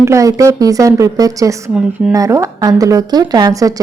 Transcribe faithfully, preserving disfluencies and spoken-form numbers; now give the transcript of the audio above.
ఇంట్లో అయితే పిజ్జాని ప్రిపేర్ చేసుకుంటున్నారో అందులోకి ట్రాన్స్ఫర్.